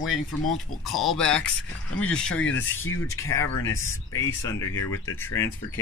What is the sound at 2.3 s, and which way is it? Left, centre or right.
Speech, left.